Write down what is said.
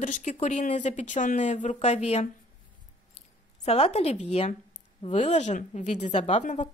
Бедрышки куриные, запеченные в рукаве. Салат оливье выложен в виде забавного.